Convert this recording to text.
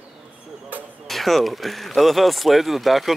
Yo, I love how slanted the background.